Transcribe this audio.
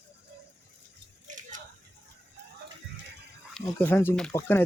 Okay friends, ఇంకా పక్కన.